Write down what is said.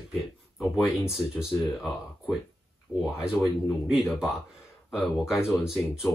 片，我不会因此就是quit，我还是会努力的把我该做的事情做。